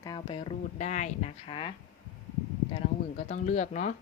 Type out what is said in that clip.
9 ไปรูดได้นะคะ แต่น้องหวึงก็ต้องเลือกเนาะ